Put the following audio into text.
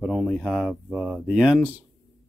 but only have the ends.